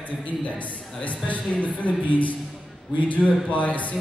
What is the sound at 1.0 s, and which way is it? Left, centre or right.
A man's voice, left.